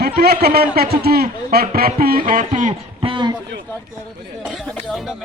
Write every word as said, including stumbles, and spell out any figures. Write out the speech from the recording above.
द्वितीय क्रमांकाची जी ट्रॉफी होती ती.